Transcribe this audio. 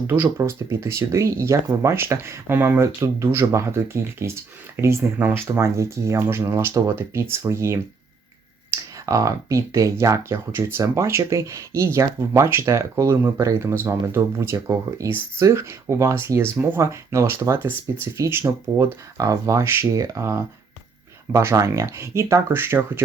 Дуже просто піти сюди, і, як ви бачите, ми маємо тут дуже багато кількість різних налаштувань, які я можу налаштовувати під те, як я хочу це бачити. І, як ви бачите, коли ми перейдемо з вами до будь-якого із цих, у вас є змога налаштувати специфічно під ваші бажання. І також що я хотів.